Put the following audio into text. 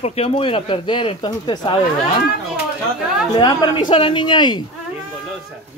Porque yo me voy a ir a perder, entonces usted sabe, ¿verdad? ¿Le dan permiso a la niña ahí? Bien golosa.